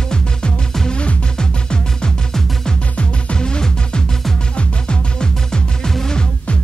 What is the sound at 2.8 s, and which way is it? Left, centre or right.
Music, left.